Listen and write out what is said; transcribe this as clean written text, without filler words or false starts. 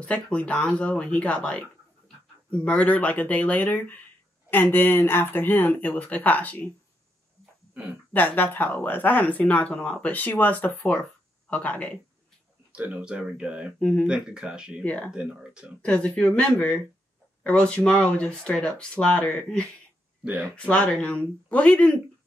Technically Danzo, and he got like murdered like a day later. And then after him, it was Kakashi. That's how it was. I haven't seen Naruto in a while, but she was the fourth Hokage. Then it was every guy. Mm-hmm. Then Kakashi. Yeah. Then Naruto. Because if you remember, Orochimaru just straight up slaughtered him. Well, he didn't.